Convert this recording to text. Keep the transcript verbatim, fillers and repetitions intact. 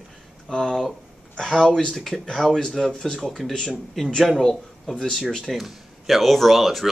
Uh, how is the how is the physical condition in general of this year's team? Yeah, overall it's really.